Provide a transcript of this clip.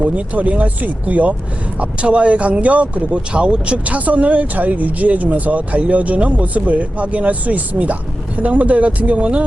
모니터링 할 수 있고요. 앞차와의 간격 그리고 좌우측 차선을 잘 유지해주면서 달려주는 모습을 확인할 수 있습니다. 해당 모델 같은 경우는